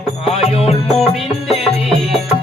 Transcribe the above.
ஆயுள் முடிந்தது.